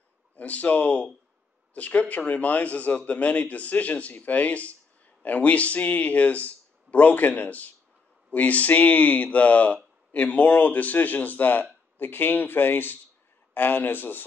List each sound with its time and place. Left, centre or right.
0.4 s speech: left